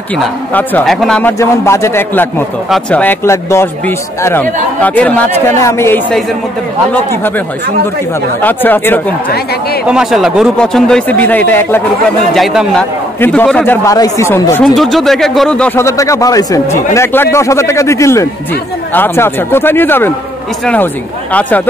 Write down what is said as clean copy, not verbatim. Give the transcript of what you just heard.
কিনা। আচ্ছা। এখন আমার যেমন বাজেট 1 লাখ মতো, আচ্ছা, বা 1 লাখ 10-20 অ্যারাউন্ড, এর মাঝখানে আমি এই সাইজের মধ্যে ভালো কিভাবে হয়, সুন্দর কিভাবে হয়, আচ্ছা, এরকম চাই। তো মাশাআল্লাহ গরু পছন্দ হয়েছে বিধায় এটা 1 লাখের উপর আমি যাইতাম না, কিন্তু 10,000 বাড়াইছি। সৌন্দর্য দেখে গরু 10,000 টাকা বাড়াইছেন, মানে 1,10,000 টাকা দিয়ে কিনলেন। জি। আচ্ছা আচ্ছা, কোথায় নিয়ে যাবেন? Eastern housing. আচ্ছা।